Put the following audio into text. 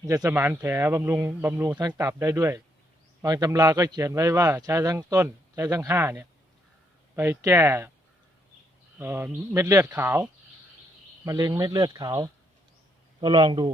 มันจะสมานแผลบำรุงทั้งตับได้ด้วย บางตำราก็เขียนไว้ว่าใช้ทั้งต้นใช้ทั้งห้าเนี่ย ไปแก้ เม็ดเลือดขาว มะเร็งเม็ดเลือดขาว ก็ลองดู